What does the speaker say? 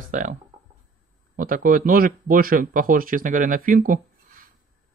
Style. Вот такой вот ножик, больше похож, честно говоря, на финку.